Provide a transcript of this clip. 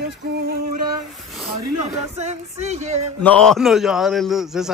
Oscura, la sencillez. No, no llores, César.